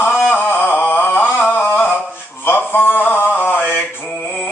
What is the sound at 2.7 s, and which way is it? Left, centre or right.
Mantra, left.